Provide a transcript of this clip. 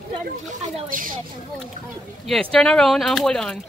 Turn the other way so I can hold on. Yes, turn around and hold on.